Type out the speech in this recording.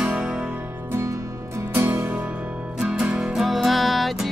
All I